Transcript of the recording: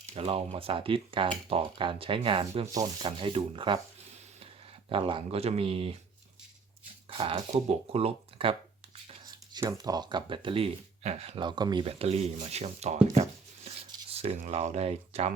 เดี๋ยวเรามาสาธิตการต่อการใช้งานเบื้องต้นกันให้ดูนะครับ ด้านหลังก็จะมี ขาขั้วบวกขั้วลบนะครับ เชื่อมต่อกับแบตเตอรี่เราก็มีแบตเตอรี่มาเชื่อมต่อนะครับ ซึ่งเราได้จ้ำ